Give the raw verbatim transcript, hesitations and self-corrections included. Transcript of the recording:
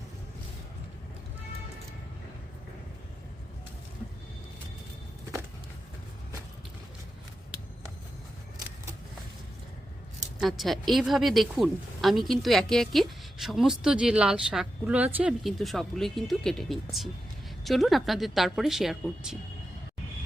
আচ্ছা, এইভাবে দেখুন আমি কিন্তু একে একে সমস্ত যে লাল শাকগুলো আছে আমি কিন্তু সবগুলোই কিন্তু কেটে নিচ্ছি। চলুন আপনাদের তারপরে শেয়ার করছি।